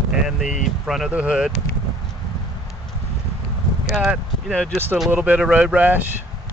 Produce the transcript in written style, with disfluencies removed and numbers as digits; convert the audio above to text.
And the front of the hood. Got, you know, just a little bit of road rash.